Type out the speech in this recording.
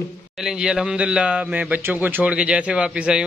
चलें जी अल्हम्दुलिल्लाह मैं बच्चों को छोड़ के जैसे वापस आई।